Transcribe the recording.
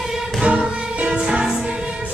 And rolling and tossing.